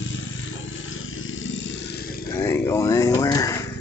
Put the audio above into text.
I ain't going anywhere.